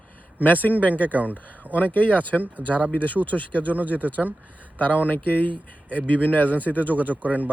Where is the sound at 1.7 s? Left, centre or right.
Left.